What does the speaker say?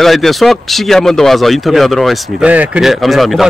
제가 이제 수확 시기 한 번 더 와서 인터뷰하도록 하겠습니다. 예, 예, 감사합니다.